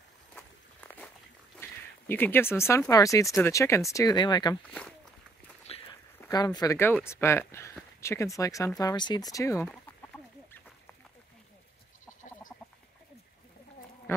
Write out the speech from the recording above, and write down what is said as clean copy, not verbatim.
You could give some sunflower seeds to the chickens too. They like them. Got them for the goats, but chickens like sunflower seeds too.